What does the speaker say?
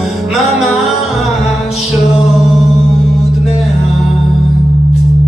ממש עוד מעט.